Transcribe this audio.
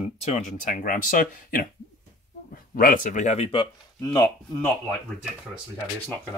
210 grams. So, you know, relatively heavy, but not like ridiculously heavy. It's not